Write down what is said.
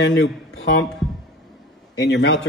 Brand new pump and your melter.